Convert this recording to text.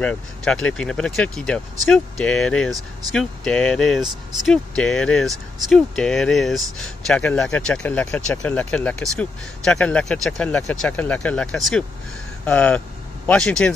Road. Chocolate peanut butter cookie dough. Scoop, there it is. Scoop, there it is. Scoop, there it is. Scoop, there it is. Chakalaka, chakalaka, chakalaka, laka, scoop. Chakalaka, chakalaka, chakalaka, laka, scoop. Washington's.